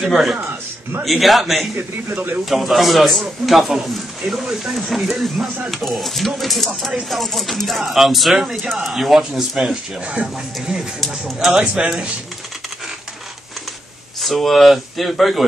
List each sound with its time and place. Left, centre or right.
0.0 s speech: centre
0.4 s speech: right
1.0 s speech: centre
2.1 s speech: right
2.5 s speech: centre
11.0 s speech: centre
11.5 s speech: centre
14.2 s speech: centre